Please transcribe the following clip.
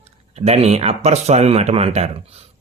దాన్ని అప్పర్ స్వామి మఠం అంటారు.